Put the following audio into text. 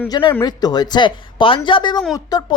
জনের মৃত্যু হয়েছে। পাঞ্জাব এবং উত্তর।